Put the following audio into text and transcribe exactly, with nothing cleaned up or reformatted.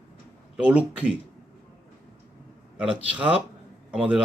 একটা অলক্ষী একটা ছাপ আমাদের।